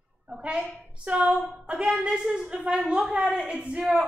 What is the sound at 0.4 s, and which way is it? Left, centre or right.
A woman's voice, centre.